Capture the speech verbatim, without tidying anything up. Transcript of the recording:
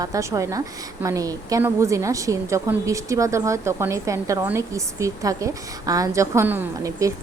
বাতাস হয় না, মানে কেন বুঝি না। যখন বৃষ্টি বাদল হয় তখন এই ফ্যানটার অনেক স্পিড থাকে, আর যখন মানে।